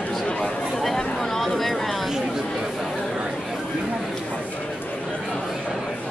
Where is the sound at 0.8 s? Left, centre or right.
Centre.